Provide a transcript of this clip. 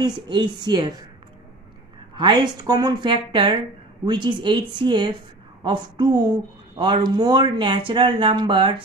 Is HCF? Highest common factor, which is HCF of two or more natural numbers.